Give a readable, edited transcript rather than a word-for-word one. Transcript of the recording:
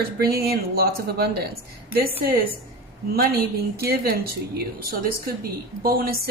Bringing in lots of abundance. This is money being given to you. So this could be bonuses.